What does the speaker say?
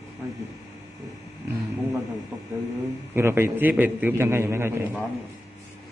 ไม่คิด อืม ผมก็ต้องตกใจเลย คือเราไปที่ไปตืบยังไงไม่เข้าใจ พยาบาลเนี่ย